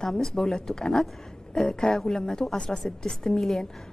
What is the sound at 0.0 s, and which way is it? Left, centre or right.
A woman's voice, centre.